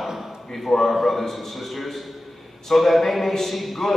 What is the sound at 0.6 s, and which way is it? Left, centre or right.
A man's voice, centre.